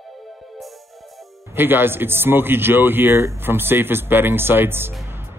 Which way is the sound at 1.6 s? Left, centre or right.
Right.